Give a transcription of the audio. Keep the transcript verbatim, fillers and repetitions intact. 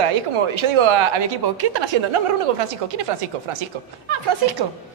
Y es como, yo digo a, a mi equipo: "¿Qué están haciendo?". "No, me reúno con Francisco". "¿Quién es Francisco?". "Francisco". "Ah, Francisco".